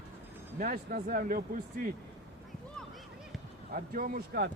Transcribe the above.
М'яч на землю опустіть. Артемушка.